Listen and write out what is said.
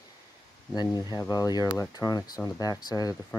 And then you have all your electronics on the back side of the frame.